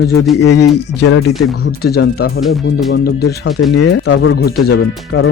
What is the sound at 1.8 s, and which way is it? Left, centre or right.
Speech, left.